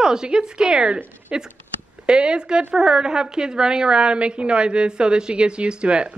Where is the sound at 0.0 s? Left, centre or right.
Centre.